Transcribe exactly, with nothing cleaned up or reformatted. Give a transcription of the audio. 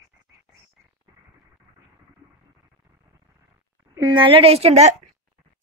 നല്ല ടേസ്റ്റ് ഉണ്ട്.